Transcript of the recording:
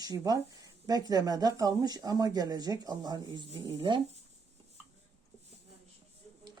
Var. Beklemede kalmış ama gelecek Allah'ın izniyle.